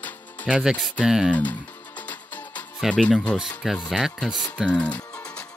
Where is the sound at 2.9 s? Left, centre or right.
Centre.